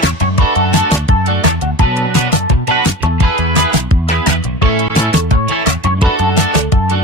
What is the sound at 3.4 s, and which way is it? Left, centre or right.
Music, right.